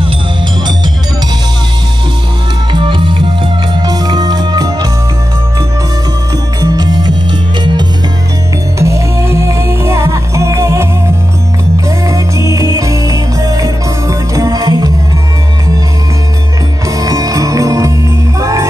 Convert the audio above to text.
Kediri berbudaya.